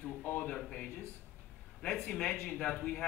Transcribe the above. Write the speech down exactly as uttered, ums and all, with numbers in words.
To other pages. Let's imagine that we have.